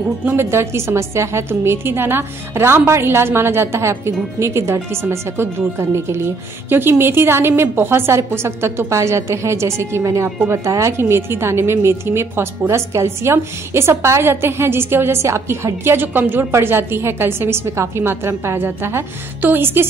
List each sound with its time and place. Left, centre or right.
0.4 s a woman's voice: right